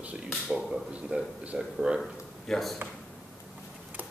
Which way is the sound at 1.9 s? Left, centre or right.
Centre.